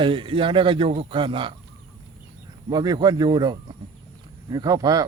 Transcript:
อย่างใดก็อยู่กันละ บ่มีคนอยู่ดอก เขาพา